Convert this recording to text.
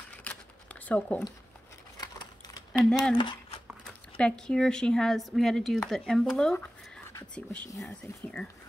So cool. And then back here she has, we had to do the envelope. Let's see what she has in here.